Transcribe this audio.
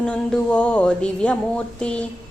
నుందువో దివ్యమూర్తి.